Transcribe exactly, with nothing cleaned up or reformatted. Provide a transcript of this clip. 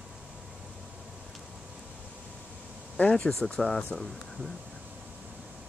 That just looks awesome.